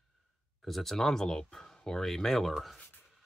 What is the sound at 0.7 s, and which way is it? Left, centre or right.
Speech, centre.